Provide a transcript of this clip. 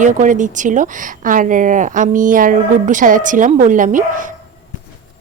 করে দিচ্ছিল, আর আমি আর গুড্ডু সাজাচ্ছিলাম বললামই।